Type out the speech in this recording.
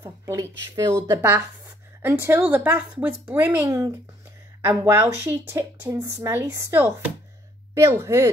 Bleach filled the bath until the bath was brimming. And while she tipped in smelly stuff, Bill heard